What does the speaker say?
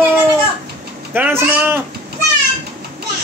गाना सुनाओ।